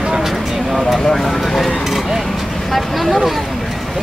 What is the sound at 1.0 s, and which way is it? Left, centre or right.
Speech, centre.